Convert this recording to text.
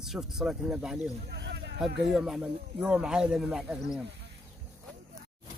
شفت صلاة النبي عليهم. هبقى يوم اعمل يوم عالمي مع الاغنام.